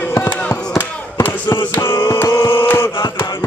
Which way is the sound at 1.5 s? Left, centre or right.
Left.